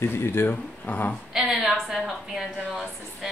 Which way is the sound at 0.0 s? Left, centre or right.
Left.